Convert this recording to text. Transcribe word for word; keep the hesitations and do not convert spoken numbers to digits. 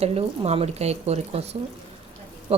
మామిడికాయ కూర కోసం.